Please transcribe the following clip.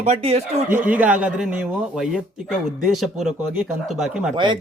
ಬಡ್ಡಿ ಎಷ್ಟು ಉಂಟು? ಈಗ ಹಾಗಾದ್ರೆ ನೀವು ವೈಯಕ್ತಿಕ ಉದ್ದೇಶಪೂರ್ವಕವಾಗಿ ಕಂತು ಬಾಕಿ ಮಾಡ್ತಾ.